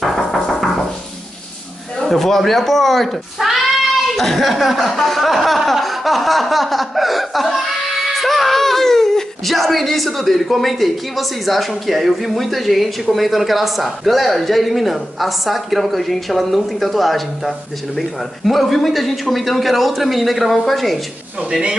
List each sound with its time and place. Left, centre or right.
0.0 s music: centre
2.0 s speech: centre
21.4 s speech: centre